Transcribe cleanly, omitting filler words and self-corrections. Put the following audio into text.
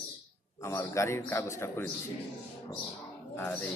আমার গাড়ির কাগজটা করে দিছি। আর এই।